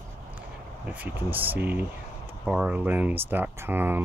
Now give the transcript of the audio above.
If you can see the barlens.com